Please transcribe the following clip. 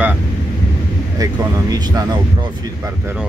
Ekonomiczna, no profit, barterowa.